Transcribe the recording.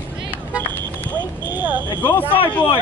Hey, go side, boys.